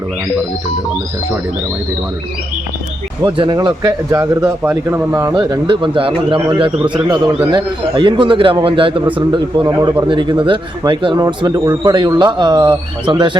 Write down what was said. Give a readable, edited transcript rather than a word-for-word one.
വരാൻ പറഞ്ഞിട്ടുണ്ട്. വന്ന ശേഷം അടിയന്തരമായി തീരുമാനമെടുക്കും. അപ്പോൾ ജനങ്ങളൊക്കെ ജാഗ്രത പാലിക്കണമെന്നാണ് രണ്ട് ആറളം ഗ്രാമപഞ്ചായത്ത് പ്രസിഡന്റ് അതുപോലെ തന്നെ അയ്യൻകുന്ന് ഗ്രാമപഞ്ചായത്ത് പ്രസിഡന്റ് ഇപ്പോൾ നമ്മോട് പറഞ്ഞിരിക്കുന്നത്. മൈക്ക് അനൗൺസ്മെൻറ്റ് ഉൾപ്പെടെയുള്ള സന്ദേശം.